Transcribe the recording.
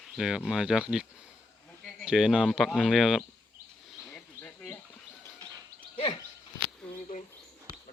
เดี๋ยวมาจากยิก เจน้ำปักหนึ่งแล้วครับ